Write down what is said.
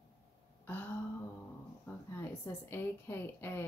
Oh, okay. It says AKA.